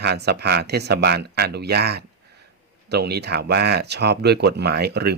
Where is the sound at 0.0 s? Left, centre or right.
Right.